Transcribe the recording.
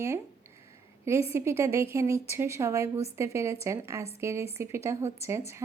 রেসিপিটা দেখে নিশ্চয়ই সবাই বুঝতে পেরেছেন। আজকের রেসিপিটা হচ্ছে।